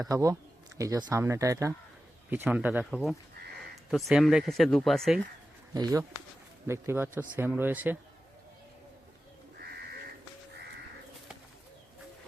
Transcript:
দেখাবো। এই যে সামনেটা, এটা পিছনটা দেখাবো। তো সেম রেখেছে দুপাশেই, এই যে দেখতে পাচ্ছ সেম রয়েছে।